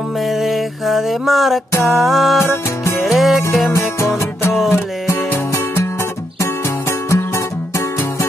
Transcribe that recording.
Me deja de marcar, quiere que me controle.